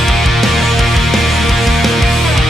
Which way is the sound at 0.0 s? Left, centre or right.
Centre.